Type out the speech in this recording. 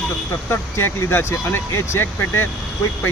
તરત ચેક લીધા છે અને એ ચેક પેટે કોઈક.